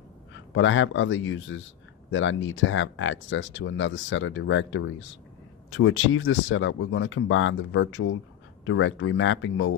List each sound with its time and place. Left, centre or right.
0.3 s speech: left